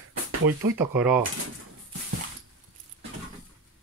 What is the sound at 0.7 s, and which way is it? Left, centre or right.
Speech, centre.